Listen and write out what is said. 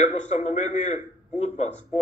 Jednostavno, meni je fudbal, sport.